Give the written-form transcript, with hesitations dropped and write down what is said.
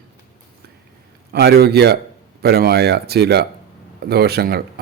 ആരോഗ്യപരമായ ചില ദോഷങ്ങൾ.